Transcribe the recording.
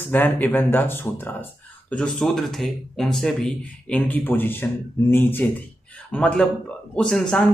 Than even the Shudras. तो जो शूद्र थे उनसे भी इनकी पोजीशन नीचे थी। मतलब उस इंसान।